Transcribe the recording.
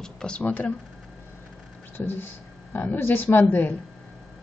Посмотрим, что здесь. А, ну здесь модель.